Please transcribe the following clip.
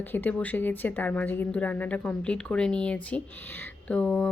খেতে বসে গেছে, তার মাঝে কিন্তু রান্নাটা কমপ্লিট করে নিয়েছি। তো।